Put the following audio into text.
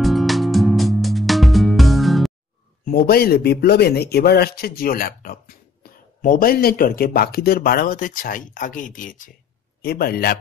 মোবাইলে বিপ্লব এনে এবার আসছে জিও ল্যাপটপ। মোবাইল নেটওয়ার্কে বাকিদের বাড়াবাতে ছাই আগেই দিয়েছে, এবার।